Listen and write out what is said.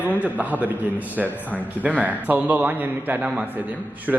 Olunca daha da bir genişledi sanki, değil mi? Salonda olan yeniliklerden bahsedeyim. Şurası.